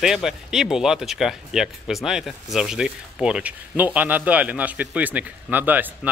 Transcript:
Тебе. І булаточка, як ви знаєте, завжди поруч. Ну а надалі наш підписник надасть.